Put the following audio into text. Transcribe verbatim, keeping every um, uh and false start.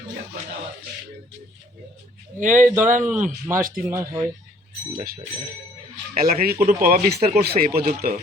এই ধরেন মাস তিন মাস হয়। বেশ হয় না। এলাকায় কি কোনো প্রভাব বিস্তার করছে এ পর্যন্ত?